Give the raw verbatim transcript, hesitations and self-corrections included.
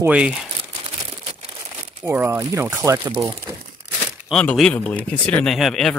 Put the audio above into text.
Toy or, uh, you know, collectible. Unbelievably, considering they have every